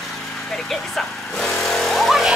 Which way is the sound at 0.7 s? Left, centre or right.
Centre.